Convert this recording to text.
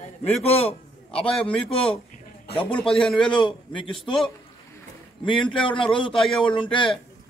మీకు డబ్బులు 15,000 మీకు ఇస్తూ, మీ ఇంట్లో ఎవరైనా రోజు తాగేవాళ్ళు ఉంటే